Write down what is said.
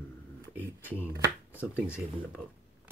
18. Something's hidden about.